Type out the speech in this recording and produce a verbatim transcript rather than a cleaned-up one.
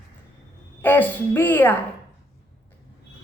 S B I.